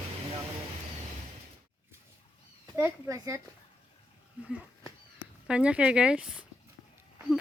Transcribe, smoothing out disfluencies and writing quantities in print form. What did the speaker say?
Eh, kepleset. Banyak ya, guys.